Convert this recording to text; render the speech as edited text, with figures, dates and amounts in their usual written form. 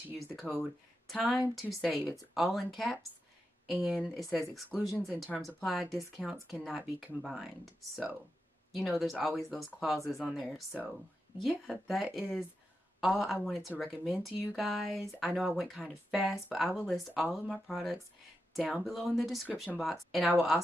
To use the code TIME2SAVE. It's all in caps, and it says exclusions and terms apply. Discounts cannot be combined. So, you know, there's always those clauses on there. So yeah, that is all I wanted to recommend to you guys. I know I went kind of fast, but I will list all of my products down below in the description box, and I will also